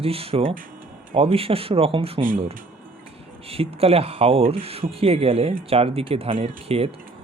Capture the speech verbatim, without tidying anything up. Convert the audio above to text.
দৃশ্য অবিশ্বাস্য রকম সুন্দর। শীতকালে হাওর শুকিয়ে গেলে চারদিকে ধানের ক্ষেত।